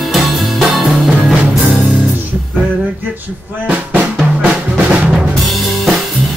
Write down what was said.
You better get your flat feet back on the ground.